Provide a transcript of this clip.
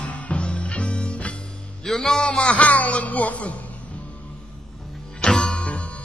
You know I'm a howling wolf.